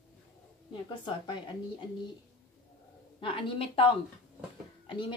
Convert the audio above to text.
เนี่ยก็สอยไปอันนี้ อันนี้ นะ อันนี้ไม่ต้อง อันนี้ไม่